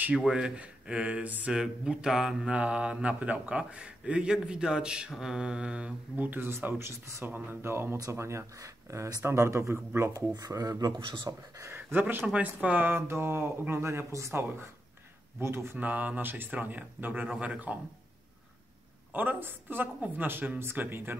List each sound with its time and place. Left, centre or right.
0.3 s mantra: centre
1.5 s mantra: centre; by 6.5 s right
6.6 s speech: right
7.2 s speech: right
10.3 s speech: right
11.7 s speech: right
15.8 s speech: right
19.1 s speech: right